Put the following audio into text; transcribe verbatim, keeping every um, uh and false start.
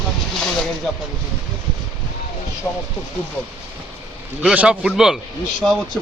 Football দেখা যাচ্ছে আপনাদের জন্য, ঠিক আছে? এই সমস্ত ফুটবল। এগুলো সব ফুটবল। এই সব হচ্ছে।